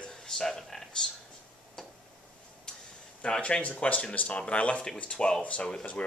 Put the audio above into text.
7x. Now I changed the question this time, but I left it with 12, so as we're